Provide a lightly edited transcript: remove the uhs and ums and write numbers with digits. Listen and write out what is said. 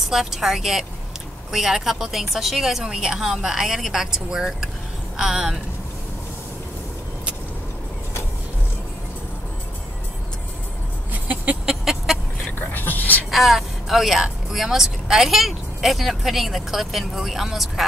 Left Target. We got a couple things. I'll show you guys when we get home, but I gotta get back to work. We're gonna crash. Oh yeah, we almost, I ended up putting the clip in, but we almost crashed.